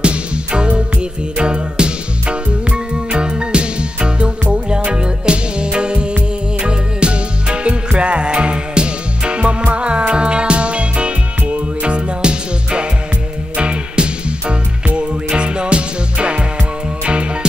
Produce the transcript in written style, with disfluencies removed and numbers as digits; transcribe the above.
Don't give it up. Don't hold down your head and cry, Mama. War is not a crime. War is not a crime.